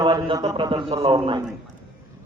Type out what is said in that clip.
వారి జత ప్రదర్శనలో ఉన్నాయి.